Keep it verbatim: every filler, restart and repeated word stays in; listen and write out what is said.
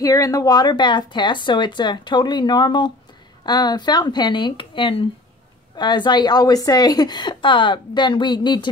Here in the water bath test, so it's a totally normal uh, fountain pen ink, and as I always say, uh, then we need to